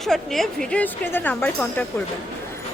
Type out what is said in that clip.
Short নিয়ে video স্ক্রিনে number contact করবেন।